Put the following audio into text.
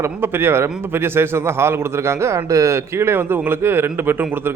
ரொம்ப பெரிய ரொம்ப பெரிய சைஸில் தான் ஹால் கொடுத்துருக்காங்க. அண்டு கீழே வந்து உங்களுக்கு 2 பெட்ரூம் கொடுத்துருக்காங்க.